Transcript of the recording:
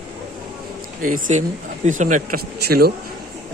এই সেম পিছনে একটা ছিল।